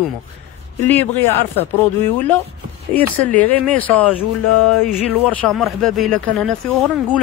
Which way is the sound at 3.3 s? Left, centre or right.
Centre.